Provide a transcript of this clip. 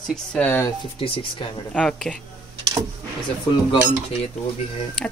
656 का है madam. Okay. ऐसा फुल गाउन चाहिए तो वो भी है।